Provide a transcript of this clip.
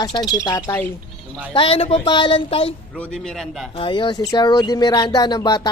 Asan si tatay? Tay, ano po pangalan, tay? Rudy Miranda. Ayun, si Sir Rudy Miranda ng Bata.